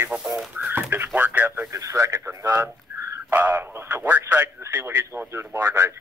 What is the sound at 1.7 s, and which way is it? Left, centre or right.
Speech, right.